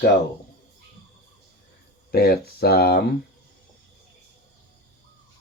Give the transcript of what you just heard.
9 83